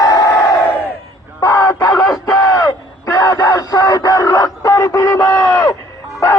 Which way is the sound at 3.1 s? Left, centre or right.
Left.